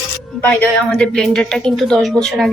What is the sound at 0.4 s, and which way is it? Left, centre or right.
A woman's voice, centre.